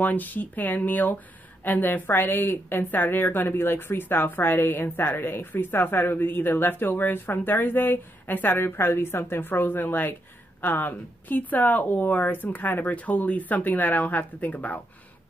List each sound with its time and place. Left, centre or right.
0.0 s a woman's voice: left